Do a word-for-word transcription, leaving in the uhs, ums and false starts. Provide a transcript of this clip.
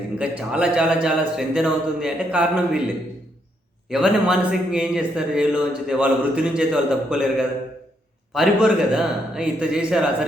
ఇంకా చాలా చాలా చాలా స్ట్రెంగ్తెన్ అవుతుంది అంటే కారణం వీళ్ళే. ఎవరిని మానసికంగా ఏం చేస్తారు జైల్లో ఉంచితే? వాళ్ళ వృత్తి నుంచి అయితే వాళ్ళు తప్పుకోలేరు కదా, పారిపోరు కదా. ఇంత చేశారు అసలు.